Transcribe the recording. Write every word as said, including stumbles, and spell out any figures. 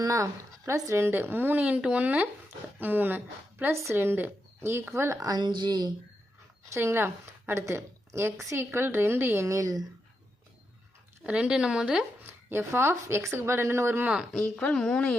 ஒன்றா ப்ளஸ் ரெண்டு மூணு இன்ட்டு ஒன்று மூணு ப்ளஸ் ரெண்டு ஈக்குவல் அஞ்சு சரிங்களா அடுத்து எக்ஸ் ஈக்குவல் ரெண்டு எனில் ரெண்டுன்னும் போது எஃப் ஆஃப் எக்ஸுக்கு பதில் ரெண்டுன்னு வருமா ஈக்குவல் மூணு.